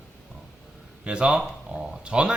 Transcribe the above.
그래서 저는.